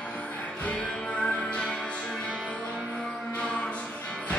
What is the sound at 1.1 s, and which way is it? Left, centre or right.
Music, left.